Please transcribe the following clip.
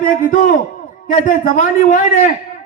કીધું કે જે જવાની હોય ને.